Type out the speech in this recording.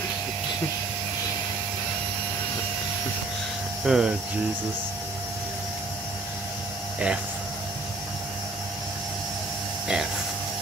Oh, Jesus. F. F.